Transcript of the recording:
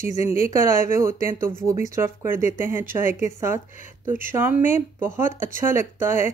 चीज़ें लेकर आए हुए होते हैं तो वो भी सर्व कर देते हैं चाय के साथ। तो शाम में बहुत अच्छा लगता है।